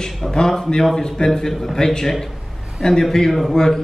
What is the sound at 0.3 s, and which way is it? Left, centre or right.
A man's voice, left.